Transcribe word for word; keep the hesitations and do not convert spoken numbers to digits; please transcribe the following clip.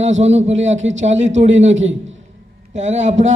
માણસોનું પેલી આખી ચાલી તોડી નાખી. ત્યારે આપણા.